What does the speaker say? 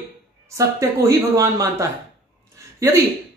सत्य को ही भगवान मानता है। यदि